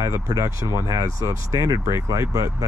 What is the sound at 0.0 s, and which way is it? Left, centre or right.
Speech, right.